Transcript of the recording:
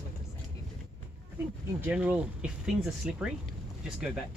I think in general, if things are slippery, just go back.